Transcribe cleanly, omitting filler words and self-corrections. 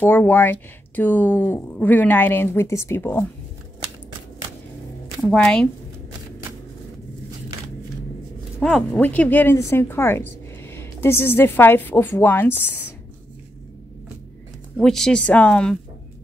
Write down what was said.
Forward to reuniting with these people. Right? Wow, we keep getting the same cards. This is the Five of Wands, which is